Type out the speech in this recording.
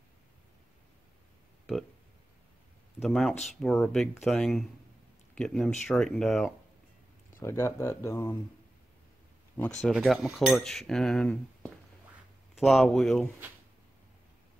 But the mounts were a big thing, getting them straightened out. So I got that done. Like I said, I got my clutch and flywheel.